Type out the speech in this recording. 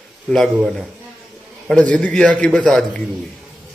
લાગવાના. અને જિંદગી આખી બસ આ જ કર્યું હોય.